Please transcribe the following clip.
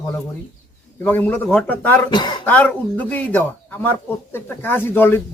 Follow করি এবং মূলত ঘরটা তার উদ্যোগেই দেওয়া। আমার প্রত্যেকটা কাজই দলের।